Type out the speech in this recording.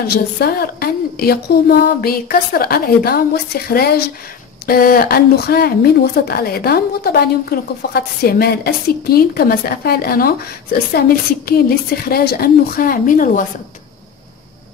الجزار أن يقوم بكسر العظام واستخراج النخاع من وسط العظام، وطبعا يمكنكم فقط استعمال السكين كما سأفعل أنا، سأستعمل سكين لاستخراج النخاع من الوسط.